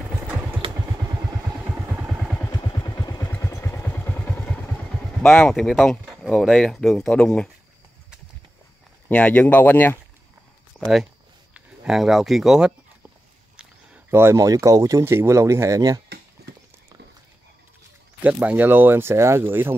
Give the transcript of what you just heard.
Ba mặt tiền bê tông. Ở đây đường to đùng này. Nhà dân bao quanh nha. Đây, hàng rào kiên cố hết. Rồi mọi nhu cầu của chú anh chị vui lòng liên hệ em nha. Kết bạn Zalo em sẽ gửi thông.